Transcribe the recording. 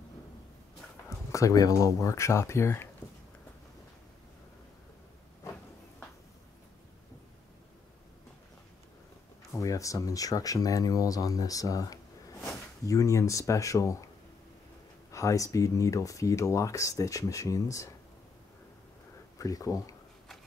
Looks like we have a little workshop here. We have some instruction manuals on this Union Special high-speed needle feed lock stitch machines. Pretty cool.